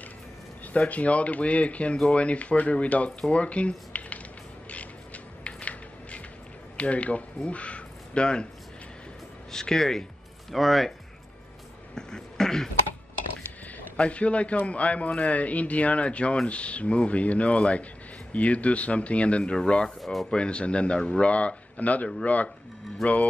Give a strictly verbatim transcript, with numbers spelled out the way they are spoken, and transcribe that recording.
It's touching all the way. I can't go any further without torquing. There you go. Oof. Done. Scary. All right. I feel like I'm, I'm on a Indiana Jones movie, you know, like you do something and then the rock opens and then the rock, another rock rolls.